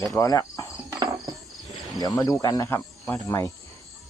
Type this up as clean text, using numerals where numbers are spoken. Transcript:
รียบร้อยแล้ว เดี๋ยวมาดูกันนะครับ ว่าทำไม